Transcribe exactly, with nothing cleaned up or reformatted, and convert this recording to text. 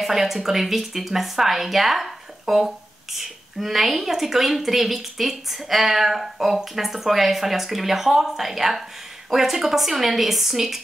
Ifall jag tycker det är viktigt med thigh gap och nej, jag tycker inte det är viktigt. Eh, och nästa fråga är ifall jag skulle vilja ha thigh gap. Och jag tycker personligen det är snyggt.